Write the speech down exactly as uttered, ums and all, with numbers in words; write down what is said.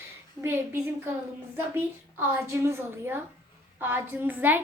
Ve bizim kanalımızda bir ağacınız oluyor. Ağacınız derken.